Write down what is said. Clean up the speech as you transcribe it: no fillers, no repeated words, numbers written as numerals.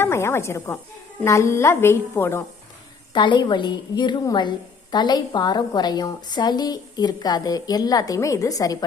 இளமையாக வச்சிருக்கும். நல்லா வெயிட் போடும். தலைவலி, இருமல், தலை பாரம் குறையும், சளி இருக்காது, எல்லாத்தையுமே இது சரி.